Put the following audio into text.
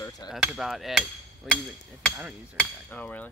Zyrtec. That's about it. Well, I don't use Zyrtec. Oh, really?